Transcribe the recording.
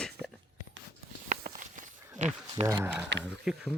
야, 이렇게.